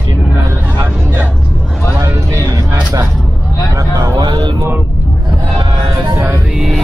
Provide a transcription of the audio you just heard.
Innal hamda wal ni'mata laka wal mulk la syarika.